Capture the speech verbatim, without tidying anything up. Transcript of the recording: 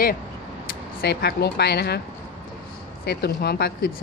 ใส่ผักลงไปนะคะ ใส่ต้นหอมผักขึ้น